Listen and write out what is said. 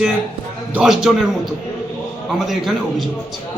10 জনের মতো আমাদের এখানে অভিযোগ আছে।